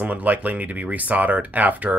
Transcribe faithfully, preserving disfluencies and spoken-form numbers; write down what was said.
And would likely need to be resoldered after.